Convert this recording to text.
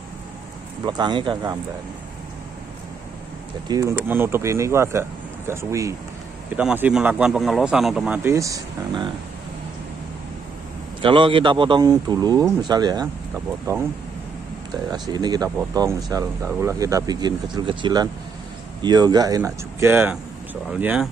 Belakangnya kakamban. Jadi untuk menutup ini gua agak suwi. Kita masih melakukan pengelosan otomatis, karena kalau kita potong dulu misal ya, kita potong kayak kasih ini, kita potong misal, kalau kita bikin kecil-kecilan ya enggak enak juga, soalnya.